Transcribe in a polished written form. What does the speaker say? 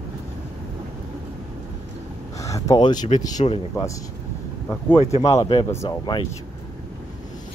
Pa ovde će biti šurenje klasično. Pa kuvajte mala beba za ovo, majke.